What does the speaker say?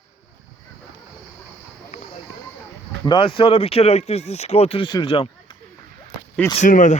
Ben sonra bir kere elektrikli scooter'ı süreceğim. Hiç sürmedim.